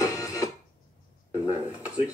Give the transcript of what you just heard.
Mary.